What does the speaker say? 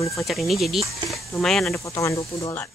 Beli voucher ini jadi lumayan ada potongan 20 dolar.